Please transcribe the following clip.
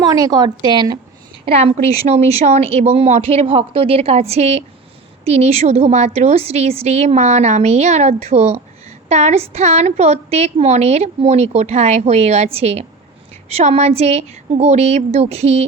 মনে করতেন। রামকৃষ্ণ মিশন এবং মঠের ভক্তদের কাছে তিনি শুধুমাত্র শ্রী শ্রী মা নামেই আরাধ্য। তার স্থান প্রত্যেক মনের মণিকোঠায় হয়ে গেছে। সমাজে গরিব দুঃখী।